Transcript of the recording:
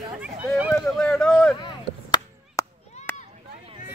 Stay with it, Laird Owen.